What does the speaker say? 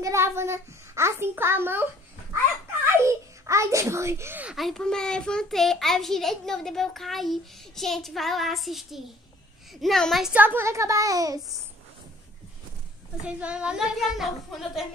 Gravando assim com a mão. Aí eu caí. Aí depois me levantei. Aí eu girei de novo, depois eu caí. Gente, vai lá assistir. Não, mas só quando acabar esse. Vocês vão lá no meu canal. Quando eu terminar.